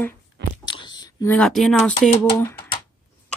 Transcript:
And they got the announce table.